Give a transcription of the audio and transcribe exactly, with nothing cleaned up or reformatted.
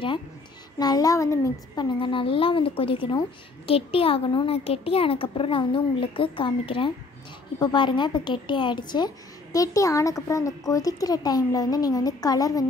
நல்லா வந்து மிக்ஸ் பண்ணுங்கள். நல்லா வந்து கொதிக்கணும், கெட்டி ஆகணும். நான் கெட்டி ஆனதுக்கப்புறம் நான் வந்து உங்களுக்கு காமிக்கிறேன். இப்போ பாருங்கள், இப்போ கெட்டி ஆகிடுச்சு. கெட்டி ஆனதுக்கப்புறம் அந்த கொதிக்கிற டைமில் வந்து நீங்கள் வந்து கலர் வந்து.